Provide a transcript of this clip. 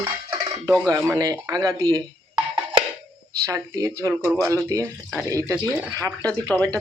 ডগা মানে আগা দিয়ে শাক দিয়ে ঝোল করবো আলু দিয়ে। আর এইটা দিয়ে হাফটা দিয়ে টমেটো।